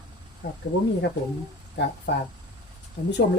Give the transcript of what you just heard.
ครับก็บ่มีครับผมก็ฝาก ท่านผู้ชม